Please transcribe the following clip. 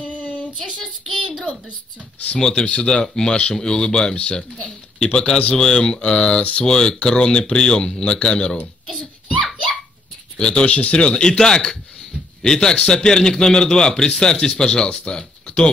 Чешские дробности. Смотрим сюда, машем и улыбаемся. Да. И показываем свой коронный прием на камеру. Это очень серьезно. Итак, соперник номер два. Представьтесь, пожалуйста. Кто